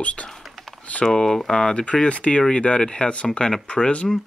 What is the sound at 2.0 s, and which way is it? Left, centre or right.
Speech, left.